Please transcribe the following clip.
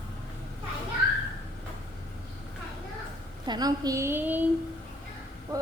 ถ่ายน้องพิง.